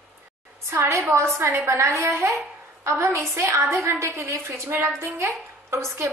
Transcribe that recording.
सारे बॉल्स मैंने बना लिया है। अब हम इसे आधे घंटे के लिए फ्रिज में रख देंगे और उसके